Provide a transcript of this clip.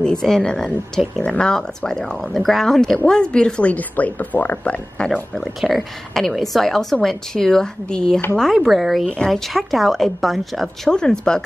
These in and then taking them out. That's why they're all on the ground. It was beautifully displayed before, but I don't really care. Anyway, so I also went to the library and I checked out a bunch of children's books.